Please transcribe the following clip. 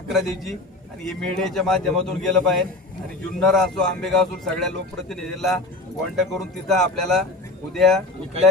11 द्यायची आणि हे मीडियाच्या माध्यमातून गेलं पाहिजे. आणि जुन्नर असो, आंबेगाव असो, सगळ्या लोकप्रतिनिधींना कॉन्टॅक्ट करून तिथं आपल्याला उद्या कुठल्या.